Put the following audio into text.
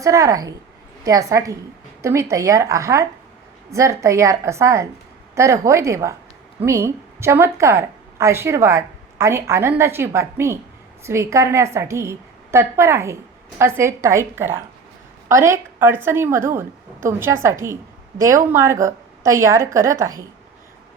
असणार आहे. त्यासाठी तुम्ही तयार आहात? जर तयार असाल तर होय देवा, मी चमत्कार, आशीर्वाद आणि आनंदाची बातमी स्वीकारण्यासाठी तत्पर आहे असे टाईप करा. अनेक अडचणीमधून तुमच्यासाठी देवमार्ग तयार करत आहे.